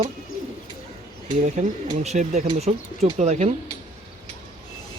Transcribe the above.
এই দেখেন এবং শেপ দেখেন দর্শক, চোখটা দেখেন।